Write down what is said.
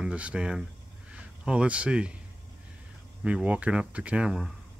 Understand. Oh, let's see. Me walking up the camera.